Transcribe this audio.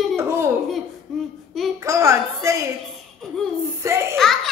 Who? Come on, say it. Say it.